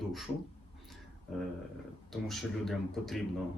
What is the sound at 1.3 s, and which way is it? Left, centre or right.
Speech, centre.